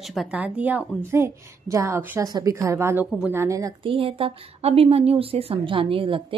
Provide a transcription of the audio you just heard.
बता दिया उनसे। जहाँ अक्षरा सभी घर वालों को बुलाने लगती है, तब अभिमन्यु उसे समझाने लगते।